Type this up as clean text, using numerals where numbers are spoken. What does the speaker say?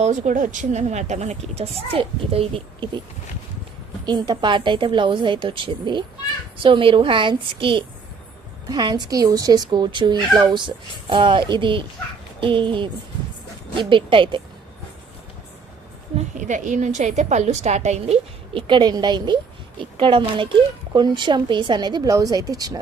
Blouse కూడా వచ్చిందనమాట మనకి. జస్ట్ ఇది ఇంత పార్ట్ అయితే బ్లౌజ్ అయితే వచ్చింది. సో మీరు హ్యాండ్స్కి యూజ్ చేసుకోవచ్చు ఈ బ్లౌజ్. ఇది ఈ ఈ బిట్ అయితే ఇది ఈ నుంచి అయితే పళ్ళు స్టార్ట్ అయింది, ఇక్కడ ఎండ్ అయింది. ఇక్కడ మనకి కొంచెం పీస్ అనేది బ్లౌజ్ అయితే ఇచ్చినారు.